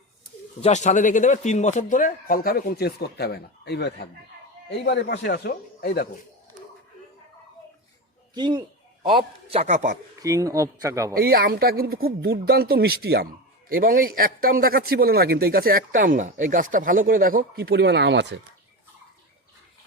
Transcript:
Just ছাদে রেখে দেবে, 3 বছর ধরে ফল খাবে, কোনো চেঞ্জ করতে হবে না, এইভাবে থাকবে। এইবার এ পাশে আসো, এই দেখো king of চাকাপাত। King of Chakapat. এই আমটা কিন্তু খুব দুর্দান্ত মিষ্টি আম, এবং এই একটা আম দেখাচ্ছি বলে না, কিন্তু এই গাছে একটা আম না, এই গাছটা ভালো করে দেখো কি পরিমাণ আম আছে।